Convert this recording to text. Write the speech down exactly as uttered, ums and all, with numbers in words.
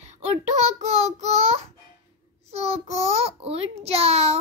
उठो कोको, सोको उठ जाओ।